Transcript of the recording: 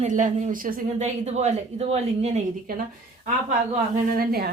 ഇല്ല എന്ന് വിശ്വസിക്കുന്നത്. ഇതുപോലെ ഇങ്ങനെ ഇരിക്കണം. ആ ഭാഗം അങ്ങനെ തന്നെയാണ്.